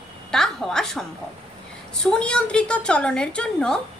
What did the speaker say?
তা হওয়া সম্ভব। সুনিয়ন্ত্রিত চলনের জন্য।